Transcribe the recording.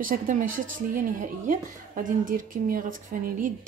باش هكذا ما يشطش ليا نهائيا. غادي ندير كمية غتكفاني اليد.